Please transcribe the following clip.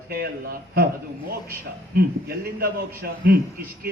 ಅಲ್ಲ, ಅದು ಮೋಕ್ಷ. ಎಲ್ಲಿಂದ ಮೋಕ್ಷ?